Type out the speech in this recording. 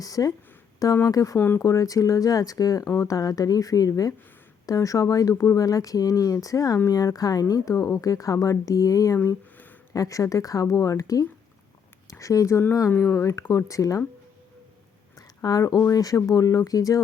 এসছে। তো আমাকে ফোন করেছিল যে আজকে ও তাড়াতাড়ি ফিরবে। তো সবাই দুপুরবেলা খেয়ে নিয়েছে, আমি আর খাইনি। তো ওকে খাবার দিয়েই আমি একসাথে খাবো আর কি, সেই জন্য আমি ওয়েট করছিলাম। আর ও এসে বলল কি যে।